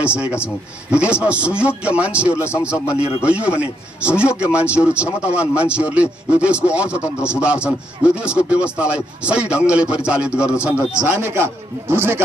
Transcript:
आइसकेका छौँ। यो देशमा सुयोग्य मान्छेहरूलाई संसदमा लिएर गइयो भने सुयोग्य मान्छेहरू, क्षमतावान मान्छेहरूले यो देशको अर्थतन्त्र सुधार्छन्, यो देशको व्यवस्थालाई सही ढङ्गले परिचालित गर्दछन् र जानेका बुझेका।